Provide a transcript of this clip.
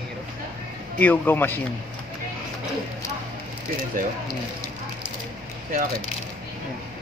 Iugo machine. Yun yun sa'yo? Hmm. Kaya akin.